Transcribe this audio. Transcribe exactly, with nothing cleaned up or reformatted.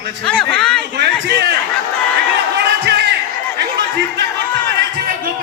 আরে ভাই, হয়েছে, এগুলো করেছে, এগুলো চিন্তা করতে পেরেছে।